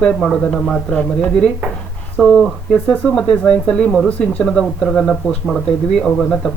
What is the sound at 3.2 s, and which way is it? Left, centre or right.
Speech, centre.